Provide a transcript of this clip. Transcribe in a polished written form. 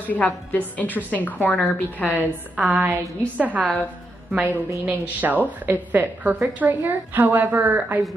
We have this interesting corner because I used to have my leaning shelf. It fit perfect right here. However, I